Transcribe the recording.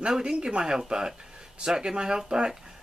No, it didn't give my health back. Does that give my health back?